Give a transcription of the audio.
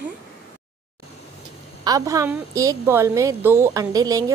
अब हम एक बॉल में 2 अंडे लेंगे।